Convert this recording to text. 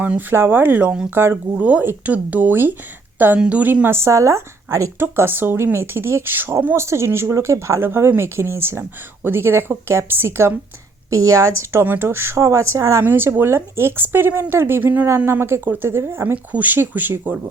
Cornflour, লঙ্কার গুঁড়ো, একটু দই, তন্দুরি মশালা আর একটু কাসৌরি মেথি দিয়ে সমস্ত জিনিসগুলোকে ভালোভাবে মেখে নিয়েছিলাম। ওদিকে দেখো ক্যাপসিকাম, পেঁয়াজ, টমেটো সব আছে। আর আমি হচ্ছে বললাম এক্সপেরিমেন্টাল বিভিন্ন রান্না আমাকে করতে দেবে, আমি খুশি খুশি করব।